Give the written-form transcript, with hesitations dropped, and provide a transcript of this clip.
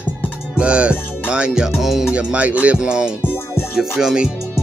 Blood, mind your own, you might live long. You feel me?